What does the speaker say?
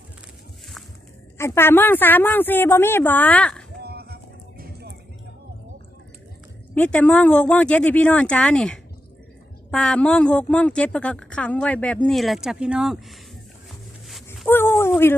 อันปลามอง 3 มอง 4บ่มีบ่ มีแต่มอง 6 มอง 7 ดิพี่น้องจ้านี่ ปลามอง 6 มอง 7 เพิ่นก็ขังไว้แบบนี้แหละจ้ะพี่น้อง อุ้ยอุ้ยอุ้ย